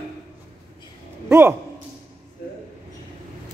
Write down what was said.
روح.